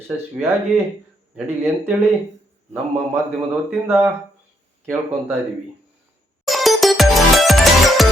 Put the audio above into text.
ಯಶಸ್ವಿಯಾಗಿ ನಡೀಲಿ ಅಂತೇಳಿ ನಮ್ಮ ಮಾಧ್ಯಮದ ವತಿಯಿಂದ ಕೇಳ್ಕೊತಾ ಇದ್ದೀವಿ.